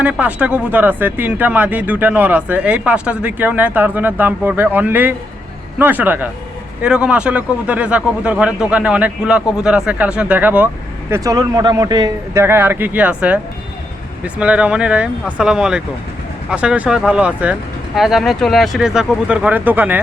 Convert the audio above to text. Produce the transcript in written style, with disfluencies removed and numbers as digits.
এখানে পাঁচটা কবুতর আছে, তিনটা মাদি দুইটা নর আছে। এই পাঁচটা যদি কেউ নেয় তার জন্য দাম পড়বে অনলি 900 টাকা। এরকম আসলে কবুতর রেজা কবুতর ঘরের দোকানে অনেকগুলো কবুতর আছে, কালেকশন দেখাবো। তো চলুন মোটামুটি দেখায় আর কি কি আছে। বিসমিল্লাহির রহমানির রহিম, আসসালামু আলাইকুম। আশা করি সবাই ভালো আছেন। আজ আমরা চলে আসি রেজা কবুতর ঘরের দোকানে।